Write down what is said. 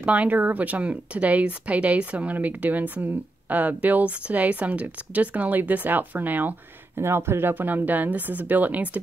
Binder, which I'm today's payday, so I'm going to be doing some bills today, so I'm just going to leave this out for now, and then I'll put it up when I'm done. This is a bill that needs to